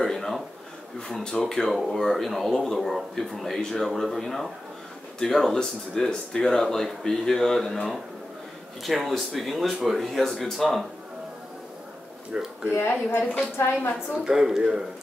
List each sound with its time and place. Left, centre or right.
0.0 s speech: centre
12.3 s speech: centre
12.7 s speech: left
13.9 s speech: centre